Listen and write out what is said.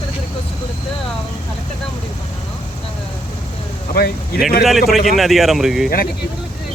Request கொடுத்து அவங்க collector தான் முடிவு பண்ணணும். நாங்கள் கொடுத்து அப்ப இதுக்கு முன்னாடி நெடுஞ்சாலைத்துறைக்கு என்ன அதிகாரம் இருக்கு? எனக்கு. எங்களுக்கு.